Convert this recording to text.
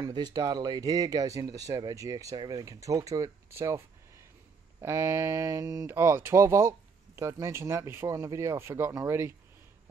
With this data lead here goes into the Cerbo GX, so everything can talk to itself. And oh, 12 volt, did I mention that before in the video? I've forgotten already.